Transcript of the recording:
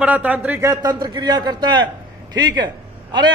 बड़ा तांत्रिक है, तंत्र क्रिया करता है, ठीक है। अरे।